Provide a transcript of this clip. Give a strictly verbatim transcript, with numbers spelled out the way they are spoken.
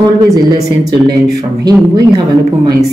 Always a lesson to learn from him. When you have an open mindset.